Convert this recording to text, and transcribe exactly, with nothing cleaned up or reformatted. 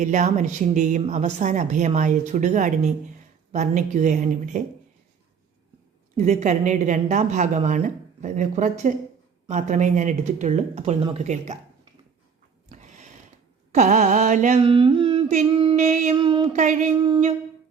എല്ലാ മനുഷ്യന്റെയും അവസാന അഭയമായ ചുടുകാടിനെ വർണ്ണിക്കുകയാണിവിടെ. ഇത് കരുണയുടെ രണ്ടാം ഭാഗമാണ്. അതിനെ കുറച്ച് മാത്രമേ ഞാൻ എടുത്തിട്ടുള്ളൂ. അപ്പോൾ നമുക്ക് കേൾക്കാം. കാലം പിന്നെയും കഴിഞ്ഞു.